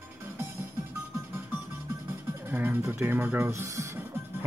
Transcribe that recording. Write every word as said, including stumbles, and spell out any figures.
And the demo goes.